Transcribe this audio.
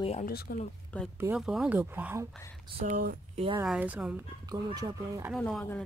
I'm just gonna like be a vlogger, bro. So yeah, guys, going to trampoline. I don't know what I'm gonna.